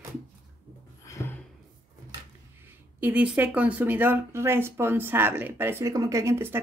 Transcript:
Y dice consumidor responsable. Parece como que alguien te está